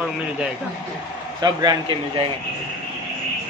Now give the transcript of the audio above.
मिल जाएगा, सब ब्रांड के मिल जाएंगे।